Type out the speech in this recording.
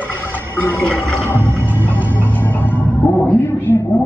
O rio Xingu.